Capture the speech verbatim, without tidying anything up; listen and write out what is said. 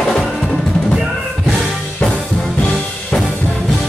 You can't.